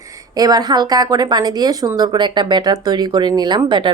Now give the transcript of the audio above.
এবার হালকা করে পানি দিয়ে সুন্দর করে একটা ব্যাটার তৈরি করে নিলাম। ব্যাটার।